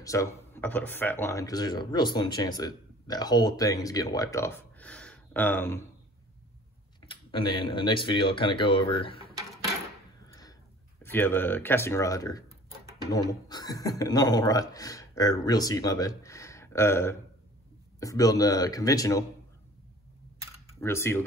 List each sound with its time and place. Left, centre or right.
0.0 s speech: centre
7.1 s speech: centre
10.2 s a sound: centre
11.0 s speech: centre
20.8 s speech: centre